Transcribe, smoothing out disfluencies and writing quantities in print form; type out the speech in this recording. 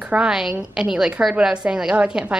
Crying, and he like heard what I was saying, like, oh, I can't find